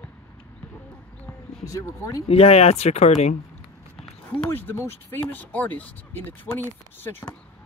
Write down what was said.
Is it recording? Yeah, it's recording. Who was the most famous artist in the 20th century?